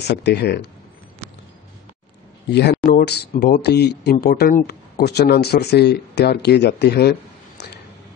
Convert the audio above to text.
सकते हैं। यह नोट्स बहुत ही important question answer से तैयार किए जाते हैं।